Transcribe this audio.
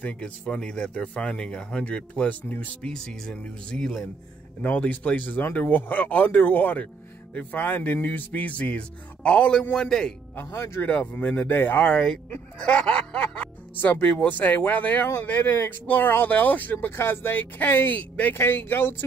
Think it's funny that they're finding 100 plus new species in New Zealand and all these places underwater. They're finding new species all in one day. 100 of them in a day. All right. Some people say, well, they didn't explore all the ocean because they can't go to.